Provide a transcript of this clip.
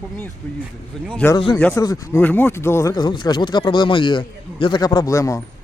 По місту їздить. За нього Я розумію, я це розумію. Ну ви ж можете до Лазаренка звернутися і сказати, що така проблема є. Є така проблема.